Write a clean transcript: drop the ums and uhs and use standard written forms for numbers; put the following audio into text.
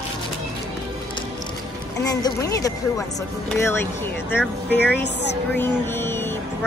And then the Winnie the Pooh ones look really cute. They're very springy,